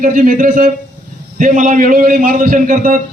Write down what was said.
म्हेत्रे साहेब, ते मला वेळोवेळी मार्गदर्शन करतात.